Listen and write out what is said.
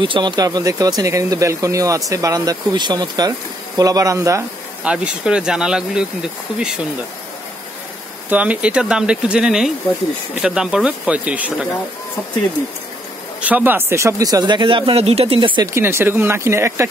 খুবই চমৎকার, আপনারা দেখতে পাচ্ছেন এখানে কিন্তু ব্যালকনিও আছে, বারান্দা খুবই চমৎকার, খোলা বারান্দা, আর বিশেষ করে জানালাগুলিও কিন্তু খুবই সুন্দর। তো আমি এটার দামটা একটু জেনে নেই। 3500। এটার দাম পড়বে 3500 টাকা। সব থেকে বিগ সব আছে, সবকিছু আছে। দেখা যায় আপনারা দুইটা তিনটা সেট কিনেন, সেরকম না কিনে একটা।